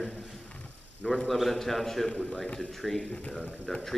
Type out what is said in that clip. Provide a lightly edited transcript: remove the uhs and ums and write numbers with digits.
North Lebanon Township would like to conduct tree